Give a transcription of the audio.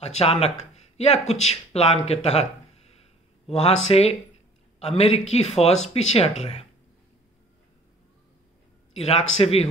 अचानक या कुछ प्लान के तहत वहाँ से अमेरिकी फ़ौज पीछे हट रहे हैं। इराक से भी।